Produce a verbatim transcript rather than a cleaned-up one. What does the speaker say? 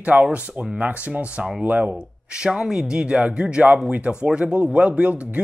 Hours on maximal sound level. Xiaomi did a good job with affordable, well-built, good